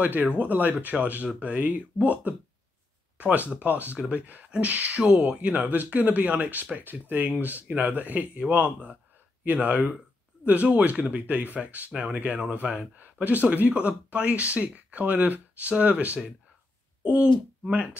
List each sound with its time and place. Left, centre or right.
0.0 s speech: right